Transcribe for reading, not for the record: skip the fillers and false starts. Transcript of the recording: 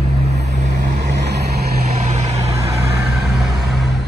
(no speech)